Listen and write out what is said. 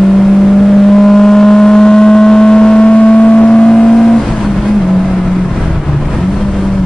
(no speech)